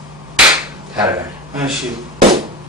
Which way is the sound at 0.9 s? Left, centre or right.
Centre.